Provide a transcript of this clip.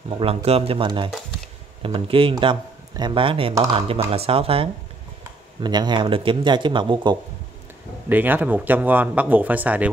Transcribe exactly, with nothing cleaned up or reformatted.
Một lần cơm cho mình này thì mình cứ yên tâm. Em bán thì em bảo hành cho mình là sáu tháng. Mình nhận hàng mình được kiểm tra trước mặt bưu cục. Điện áp là một trăm vôn, bắt buộc phải xài điện.